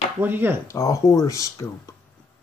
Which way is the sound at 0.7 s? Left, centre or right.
Left.